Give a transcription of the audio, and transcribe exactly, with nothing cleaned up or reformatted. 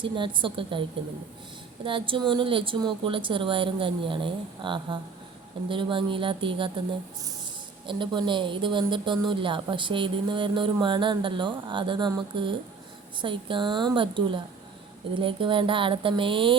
നട്ട്സൊക്കെ കഴിക്കുന്നുണ്ട്. ഇത് അച്ചുമോനും ലച്ചുമോക്കുള്ള ചെറുപയറും കഞ്ഞിയാണേ. ആഹാ, എന്തൊരു ഭംഗിയിലാ തീ കത്തുന്നത്. എന്റെ പൊന്നെ, ഇത് വെന്തിട്ടൊന്നുമില്ല. പക്ഷേ ഇതിൽ നിന്ന് വരുന്ന ഒരു മണം ഉണ്ടല്ലോ, അത് നമുക്ക് സഹിക്കാൻ പറ്റൂല. ഇതിലേക്ക് വേണ്ട അടുത്ത മെയിൻ.